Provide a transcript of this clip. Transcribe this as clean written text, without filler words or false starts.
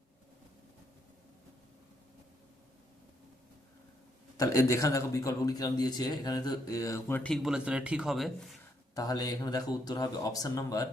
তাহলে এখানে দেখো বিকল্পগুলি কিরম দিয়েছে, এখানে তো কোনো ঠিক বলেছে, তাহলে ঠিক হবে। তাহলে এখানে দেখো উত্তর হবে অপশান নাম্বার।